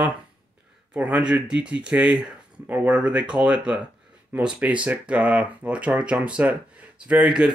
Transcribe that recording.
400 DTK, or whatever they call it, the most basic electronic drum set. It's very good